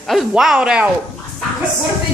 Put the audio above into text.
I was wild out. What if they